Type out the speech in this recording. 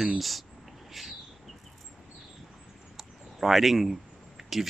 Writing gives